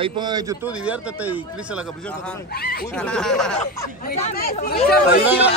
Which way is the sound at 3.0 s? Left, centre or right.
Centre.